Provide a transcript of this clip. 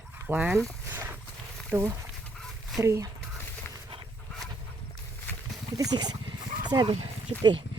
1, 2, 3, 56, 7, 58.